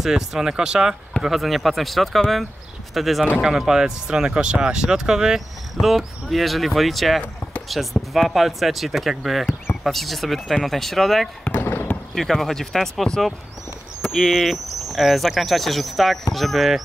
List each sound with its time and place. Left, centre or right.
0.0 s speech: centre
11.5 s basketball bounce: left
12.1 s speech: centre